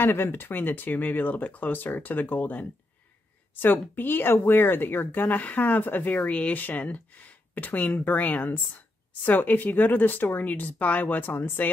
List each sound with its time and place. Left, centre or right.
0.0 s speech: left